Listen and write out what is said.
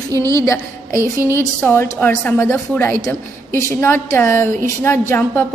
If you need salt or some other food item, you should not jump up.